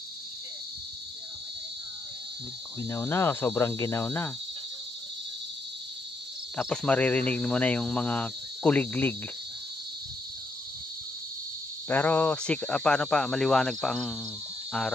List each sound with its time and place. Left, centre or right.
2.8 s speech: centre
6.5 s speech: centre
11.9 s speech: centre